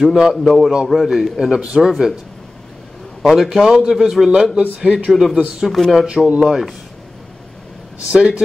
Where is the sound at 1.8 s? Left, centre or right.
Centre.